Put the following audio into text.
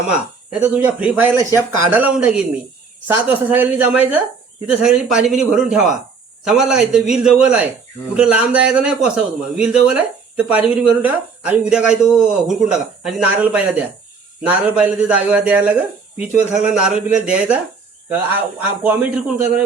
जमा, नाही तर तुमच्या फ्री फायरला शेप काढा लावून टाकीन मी. 7 वाजता सगळ्यांनी जमायचं तिथं, सगळ्यांनी पाणी बिणी भरून ठेवा. समजला का? इथं विहीर जवळ आहे, कुठं लांब जायचं नाही कोसावं तुम्हाला. विहीर जवळ आहे तर पाणी बिणी भरून ठेवा आणि उद्या काय तो हुडकून टाका. आणि नारळ पाहिला द्या, नारळ पाहिला ते जागेवर द्यायला लागेल. पिचवर सगळा नारळ बिरल द्यायचा. कॉमेंट्री कोण करणार आहे?